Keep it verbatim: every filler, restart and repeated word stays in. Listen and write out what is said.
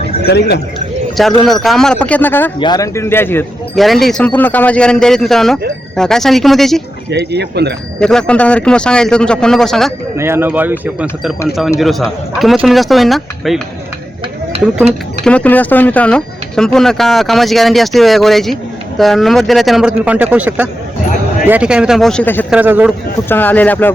तर इकडं. चार दोन दात. कामाला पक्क्यात ना काका? गॅरंटी द्यायची. गॅरंटी, संपूर्ण कामाची गॅरंटी द्यायची मित्रांनो. अं, काय सांगितली किंमत याची? यायची एक पंधरा. एक लाख पंधरा हजार किंमत सांगायला, तर तुमचा फोन नंबर सांगा. नव्याण्णव बावीस एकोणसत्तर पंचावन्न झिरो सहा. किंमत कमी जास्त होईल ना? होईल. तुम्ही किंमत किंमत कमी जास्त होईल मित्रांनो. संपूर्ण का कामाची गॅरंटी असते या गोऱ्याची. तर नंबर दिला, त्या नंबर तुम्ही कॉन्टॅक्ट करू शकता. या ठिकाणी मित्रांनो पाहू शकता, शेतकऱ्याचा जोड खूप चांगला आलेला आहे आपला.